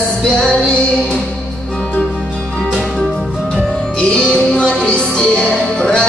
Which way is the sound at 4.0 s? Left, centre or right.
Left.